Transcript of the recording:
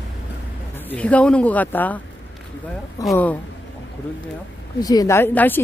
예. 비가 오는 것 같다. 비가요? 어. 그렇네요. 그치, 날씨.